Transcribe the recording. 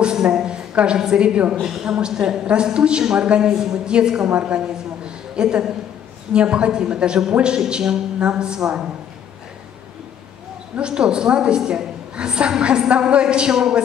Вкусное кажется ребенку, потому что растущему организму, детскому организму это необходимо даже больше, чем нам с вами. Ну что, сладости – самое основное, к чему мы